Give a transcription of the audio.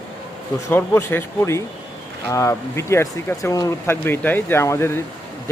তো সর্বশেষ পরই বিটিআরসির কাছে অনুরোধ থাকবে এটাই যে আমাদের।